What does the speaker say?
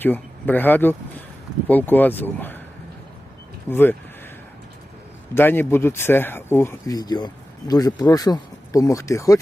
Бригаду полку Азов. Дані будуть все у відео. Дуже прошу допомогти. Хоч